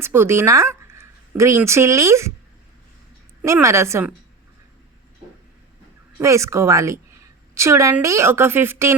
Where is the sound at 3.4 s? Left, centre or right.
Centre.